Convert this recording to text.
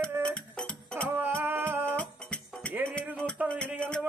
అవ్వా ఏ నీరు చూస్తాను ఇలిగల్లు.